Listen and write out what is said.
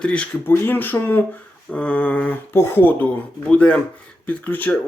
Трішки по-іншому. По ходу буде підключати.